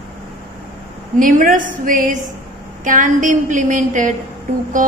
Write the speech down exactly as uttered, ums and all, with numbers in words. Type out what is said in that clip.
Numerous ways can be implemented to curb.